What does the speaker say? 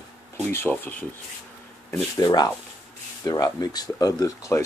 police officers. And if they're out, they're out. Makes the other class.